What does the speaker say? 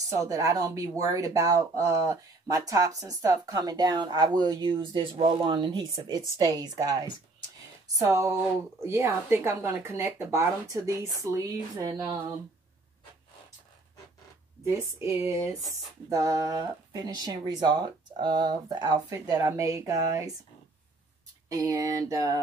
So that I don't be worried about my tops and stuff coming down, I will use this Rolon adhesive. It stays, guys. So, yeah, I think I'm going to connect the bottom to these sleeves. And this is the finishing result of the outfit that I made, guys. And